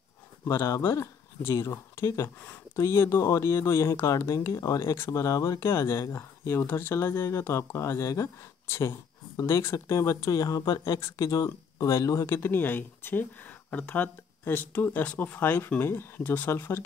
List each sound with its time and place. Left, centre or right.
0.5 s speech: left
12.3 s speech: left